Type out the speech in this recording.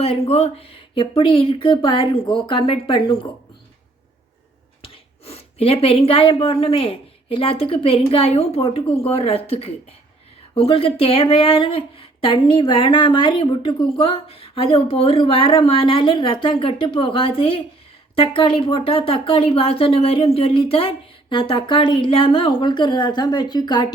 பாருங்கோ, எப்படி இருக்குது பாருங்கோ, கமெண்ட் பண்ணுங்கோ. பின்ன பெருங்காயம் போடணுமே, எல்லாத்துக்கும் பெருங்காயம் போட்டுக்குங்கோ ரசத்துக்கு. உங்களுக்கு தேவையான தண்ணி வேணாம் மாதிரி விட்டுக்குங்கோ. அது ஒரு வாரம் ஆனாலும் ரசம் கெட்டு போகாது. தக்காளி போட்டால் தக்காளி வாசனை வரும் சொல்லித்தான் நான் தக்காளி இல்லாமல் உங்களுக்கு ரசம் வச்சு காட்டி.